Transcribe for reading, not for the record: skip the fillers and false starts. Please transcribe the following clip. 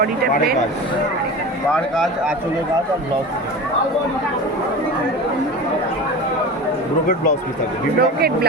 বডিটা প্লেন। পাড় কাজ, আঁচলের কাজ আর blouse piece, brocade blouse piece থাকবে। ব্রোকেট।